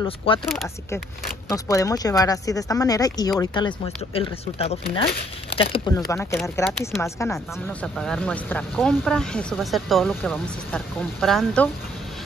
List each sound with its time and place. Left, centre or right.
0.0 s speech: left
0.5 s speech: centre
1.5 s speech: centre
6.0 s speech: centre